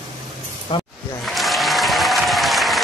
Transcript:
Yan.